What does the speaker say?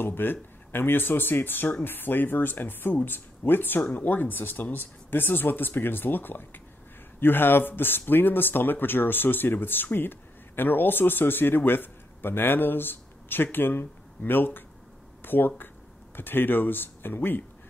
Little bit, and we associate certain flavors and foods with certain organ systems, this is what this begins to look like. You have the spleen and the stomach, which are associated with sweet, and are also associated with bananas, chicken, milk, pork, potatoes, and wheat.